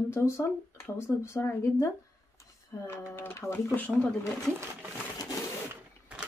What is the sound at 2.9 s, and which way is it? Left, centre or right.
Speech, left.